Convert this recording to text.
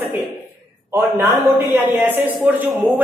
सके। और नॉन मोटिल यानी ऐसे स्पोर्स जो मूव